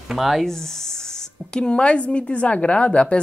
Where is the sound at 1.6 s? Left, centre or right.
Left.